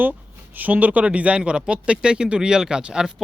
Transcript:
সুন্দর করে ডিজাইন করা, প্রত্যেকটাই কিন্তু রিয়েল কাজ। আর